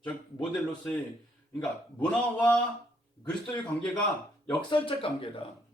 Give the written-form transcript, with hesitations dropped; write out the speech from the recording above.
모델로서의, 그러니까 문화와 그리스도의 관계가 역설적 관계다.